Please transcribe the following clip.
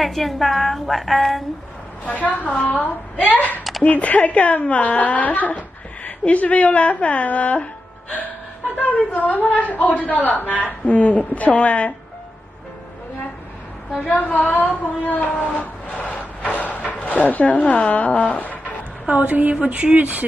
再见吧，晚安。早上好。哎，你在干嘛？你是不是又拉反了？他到底怎么了？哦，我知道了，来，嗯，重来。 OK，早上好，朋友。早上好。啊，我这个衣服巨奇。